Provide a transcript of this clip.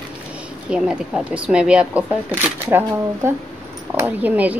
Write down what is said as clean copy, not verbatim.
ये मैं दिखाती हूँ, इसमें भी आपको फ़र्क दिख रहा होगा। और ये मेरी।